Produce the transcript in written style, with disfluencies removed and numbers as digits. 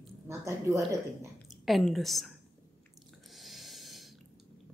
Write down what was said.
Makan dua udah kenyang. Endos.